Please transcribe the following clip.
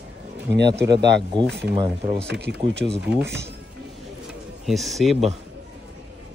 Miniatura da Goofy, mano. Pra você que curte os Goofy, receba.